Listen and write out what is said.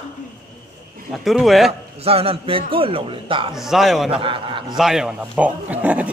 A turu e. Zion an pet goal lo le ta. Zion a. Zion a bawk.